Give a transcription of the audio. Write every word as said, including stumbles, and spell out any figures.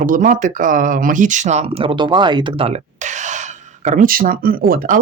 Проблематика, магічна, родова і так далі. Кармічна. От, але